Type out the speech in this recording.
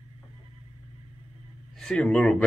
See them little